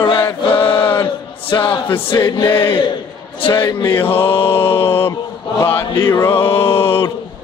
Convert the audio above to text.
Redfern, south of Sydney, take me home, Bartley Road.